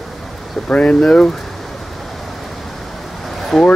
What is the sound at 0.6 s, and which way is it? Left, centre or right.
Speech, left.